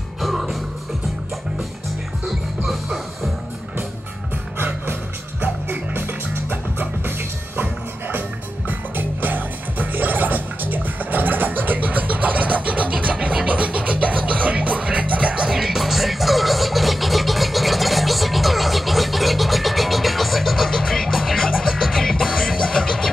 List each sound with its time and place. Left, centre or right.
0.2 s music: centre
2.2 s music: centre
4.6 s music: right
15.5 s music: centre